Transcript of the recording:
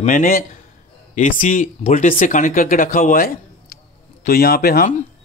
मैंने AC voltage से connect करके रखा हुआ है, तो यहाँ पे हम